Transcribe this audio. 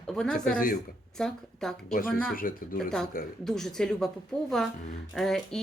Це Вона зараз Козіївка. Так, і вона Бачу сюжети дуже так, цікаві. Дуже, це Люба Попова. Мгм. І